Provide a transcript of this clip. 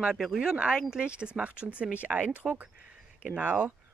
Mal berühren eigentlich, das macht schon ziemlich Eindruck. Genau.